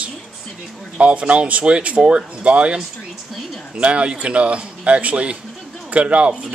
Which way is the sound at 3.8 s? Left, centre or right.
Right.